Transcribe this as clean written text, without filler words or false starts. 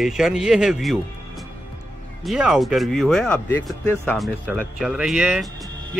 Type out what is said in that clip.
ये है व्यू, ये आउटर व्यू है, आप देख सकते हैं सामने सड़क चल रही है। ये।